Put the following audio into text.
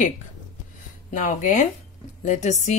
Kick. Now again, let us see.